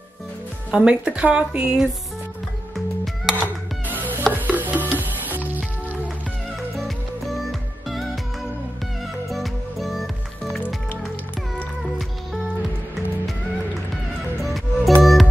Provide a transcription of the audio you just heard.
I'll make the coffees.